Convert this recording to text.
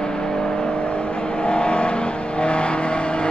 (no speech)